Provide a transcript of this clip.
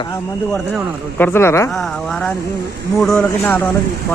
మందు కొడుతూనే ఉన్నారు. కొడుతున్నారా? వారానికి 3 రోజులకి 4 రోజులకి.